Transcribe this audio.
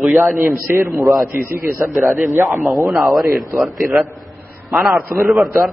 Tughyaanihim, seer muraatiisii keessa biraa deem, ya'mahuuna, wareertu arti irratti. Maana artumirri bartu.